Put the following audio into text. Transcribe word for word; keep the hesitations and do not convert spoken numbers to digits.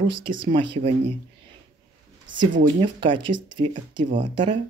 Смахивание. Сегодня в качестве активатора.